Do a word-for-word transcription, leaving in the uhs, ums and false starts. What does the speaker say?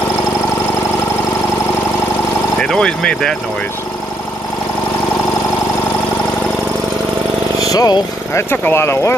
It always made that noise. So, I took a lot of oil.